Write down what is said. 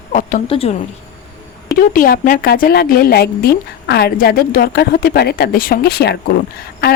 অত্যন্ত জরুরি। ভিডিওটি আপনার কাজে লাগলে লাইক দিন, আর যাদের দরকার হতে পারে তাদের সঙ্গে শেয়ার করুন। আর